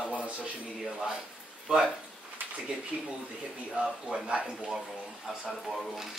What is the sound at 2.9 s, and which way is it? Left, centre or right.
Speech, right.